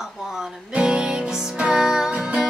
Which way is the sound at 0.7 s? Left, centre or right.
Centre.